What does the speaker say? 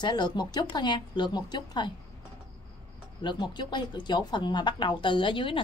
Sẽ lược một chút thôi nha, lược một chút thôi, lược một chút ở chỗ phần mà bắt đầu từ ở dưới nè.